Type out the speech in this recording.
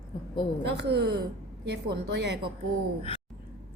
โอ้โห ก็คือยายฝนตัวใหญ่กว่าปู